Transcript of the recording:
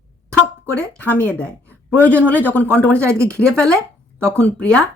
থপ করে থামিয়ে দেয়। প্রয়োজন হলে যখন কন্ট্রোভার্সি চারিদিকে ঘিরে ফেলে তখন প্রিয়া।